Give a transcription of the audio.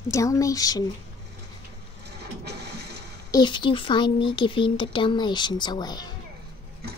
Dalmatian. If you find me giving the Dalmatians away.